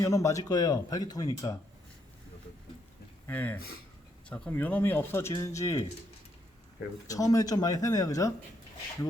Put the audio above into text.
요놈 맞을 거예요. 8기통이니까. 예. 자, 그럼 요놈이 없어지는지 처음에 좀 많이 세네요. 그죠? 이거.